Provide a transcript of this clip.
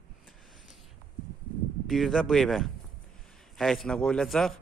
Bir də bu evə həyətinə qoyulacaq.